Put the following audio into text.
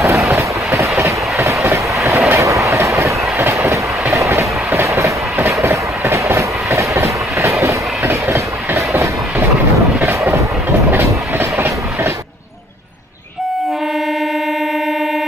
(no speech)